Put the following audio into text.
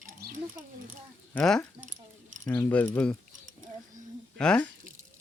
हा, बरं बघ. हा.